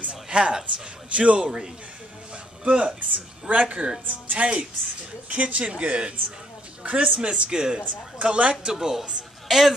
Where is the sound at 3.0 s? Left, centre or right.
Right.